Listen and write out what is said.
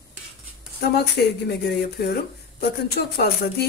Damak sevgime göre yapıyorum. Bakın çok fazla değil.